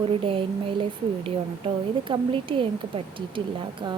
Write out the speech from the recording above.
ഒരു day in my life video ആണ് കേട്ടോ. ഇത് കംപ്ലീറ്റ് ചെയ്യാൻ എനിക്ക് പറ്റിയിട്ടില്ല.